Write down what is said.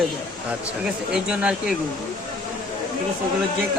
যায়। আচ্ছা। ঠিক আছে, এই জন্য আর কি এগুলো, ঠিক আছে, এগুলো যে।